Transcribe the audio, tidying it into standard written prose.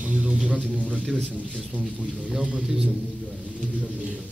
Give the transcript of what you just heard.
Вони до Обрати не обратилися, в Херсон не поїхав. Я обратився.